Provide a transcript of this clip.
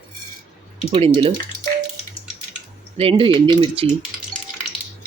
ఇప్పుడు ఇందులో 2 ఎండుమిర్చి,